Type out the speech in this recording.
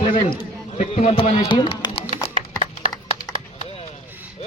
11 శక్తివంతమైన టీం.